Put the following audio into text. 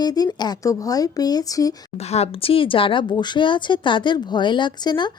সেদিন এত ভয় পেয়েছি, ভাবছি যারা বসে আছে তাদের ভয় লাগছে না।